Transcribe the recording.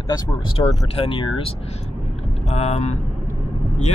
That's where it was stored for 10 years.